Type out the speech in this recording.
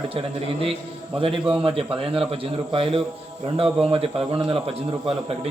చేయడం జరిగింది. మొదటి బహుమతి 1518 రూపాయలు, రెండవ బహుమతి 1118 రూపాయలు.